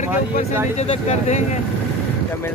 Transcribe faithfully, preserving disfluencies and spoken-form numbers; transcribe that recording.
ऊपर से नीचे तक कर देंगे।